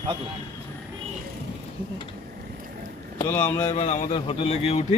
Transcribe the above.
চলো আমরা এবার আমাদের হোটেলে গিয়ে উঠি।